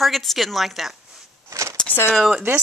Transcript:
Target's getting like that. So this